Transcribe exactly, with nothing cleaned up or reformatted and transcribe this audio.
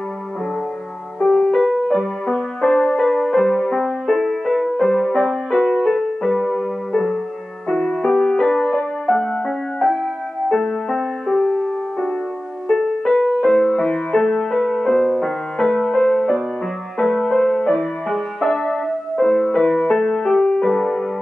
(no speech)